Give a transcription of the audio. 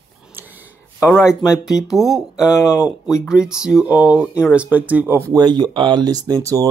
All right, my people, we greet you all irrespective of where you are listening to.